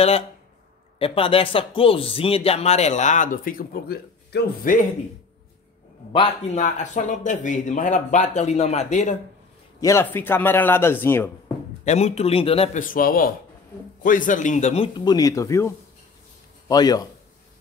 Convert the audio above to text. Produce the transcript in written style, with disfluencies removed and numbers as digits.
Ela é para dar essa corzinha de amarelado, fica um pouco... Porque o verde bate na... A sua lâmpada é verde, mas ela bate ali na madeira e ela fica amareladazinha. É muito linda, né, pessoal? Ó, coisa linda, muito bonita, viu? Olha, ó.